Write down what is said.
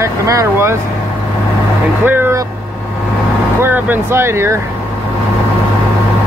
Heck the matter was, and clear up inside here.